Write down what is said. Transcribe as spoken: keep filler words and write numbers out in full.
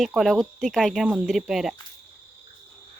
കൊലകുത്തി കായ്ക്കുന്ന മുന്തിരിപ്പേര.